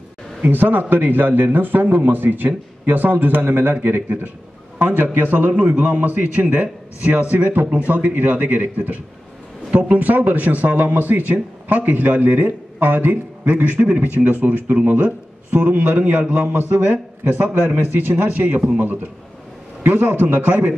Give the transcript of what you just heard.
İnsan hakları ihlallerinin son bulması için yasal düzenlemeler gereklidir. Ancak yasaların uygulanması için de siyasi ve toplumsal bir irade gereklidir. Toplumsal barışın sağlanması için hak ihlalleri adil ve güçlü bir biçimde soruşturulmalı, sorumluların yargılanması ve hesap vermesi için her şey yapılmalıdır. Gözaltında kaybettiğimiz